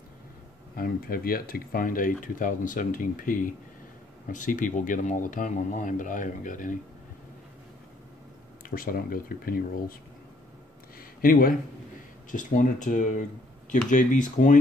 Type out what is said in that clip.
I have yet to find a 2017 P. I see people get them all the time online, but I haven't got any. Of course, I don't go through penny rolls. Anyway, just wanted to give JB's coin.